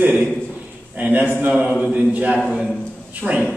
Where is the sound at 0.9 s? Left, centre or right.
Right.